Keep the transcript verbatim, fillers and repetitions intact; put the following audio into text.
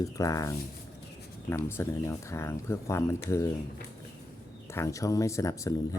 กลาง นำเสนอแนวทางเพื่อความบันเทิง ทางช่องไม่สนับสนุนให้